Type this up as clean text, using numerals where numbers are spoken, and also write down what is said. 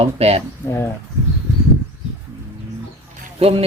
28 เออ ซุม